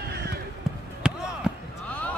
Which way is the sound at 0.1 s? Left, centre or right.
Right.